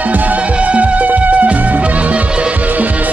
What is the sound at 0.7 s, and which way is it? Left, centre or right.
Music, right.